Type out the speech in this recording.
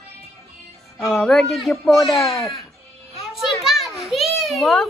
Oh, where did you put it? She got this. Wow.